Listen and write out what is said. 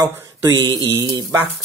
Tùy ý bác.